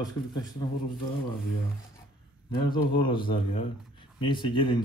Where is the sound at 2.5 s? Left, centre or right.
Centre.